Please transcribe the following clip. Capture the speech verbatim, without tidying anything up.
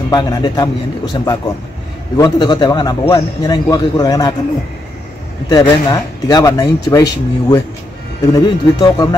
Mbange naende etamu yende gose mbakoma. Igo ntete goteba ng'a number one, onye nainkwaka ekura kang'ana aka no. Ntebe ng'a tiga abananchi baheshimiwe. Ebi nabio ebinto biria togokora buna.